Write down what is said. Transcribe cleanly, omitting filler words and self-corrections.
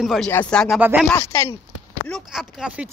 Wollte ich erst sagen, aber wer macht denn Look Up Graffiti?